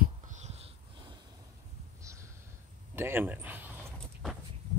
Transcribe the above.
Damn it.